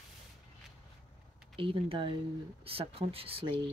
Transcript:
Even though subconsciously